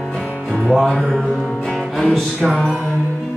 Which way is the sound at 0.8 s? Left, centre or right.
Centre.